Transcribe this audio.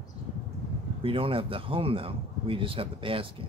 We don't have the home though, we just have the basket.